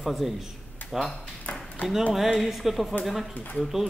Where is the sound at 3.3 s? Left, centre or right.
Left.